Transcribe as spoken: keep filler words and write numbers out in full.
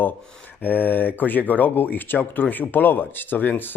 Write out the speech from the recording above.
e, Koziego Rogu i chciał którąś upolować, co więc.